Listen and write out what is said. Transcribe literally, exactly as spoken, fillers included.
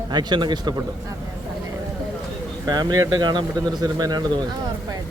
ആക്ഷനൊക്കെ ഇഷ്ടപ്പെട്ടു. ഫാമിലിയായിട്ട് കാണാൻ പറ്റുന്നൊരു സിനിമ തന്നെയാണ് തോന്നി. ഉറപ്പായിട്ടും.